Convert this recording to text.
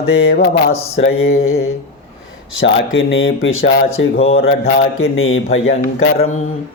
దేవమాశ్రయే. శాకినీ పిశాచి ఘోర ఢాకినీ భయంకరం.